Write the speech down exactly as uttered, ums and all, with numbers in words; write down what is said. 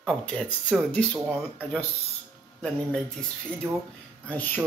Objects. So this one, I just let me make this video and show.